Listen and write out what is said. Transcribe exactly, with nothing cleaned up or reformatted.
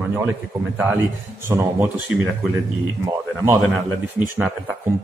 Romagnole che come tali sono molto simili a quelle di Modena. Modena la definisce una realtà.